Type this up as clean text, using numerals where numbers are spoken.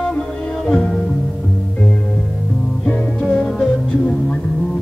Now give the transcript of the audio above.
Hinter der Tür.